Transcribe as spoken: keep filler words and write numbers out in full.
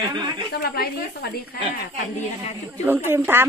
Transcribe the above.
สำหรับไลฟ์นี้สวัสดีค่ะฝันดีนะคะ ลุงจิมถาม